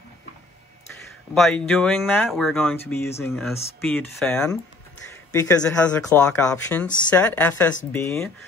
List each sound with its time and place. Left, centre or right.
1.3 s speech: centre